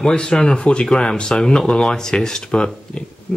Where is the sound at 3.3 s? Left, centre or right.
Left.